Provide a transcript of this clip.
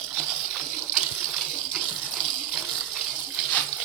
(no speech)